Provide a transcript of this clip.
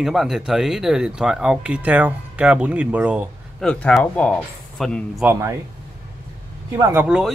Các bạn thể thấy đây là điện thoại Oukitel K4000 Pro đã được tháo bỏ phần vỏ máy. Khi bạn gặp lỗi.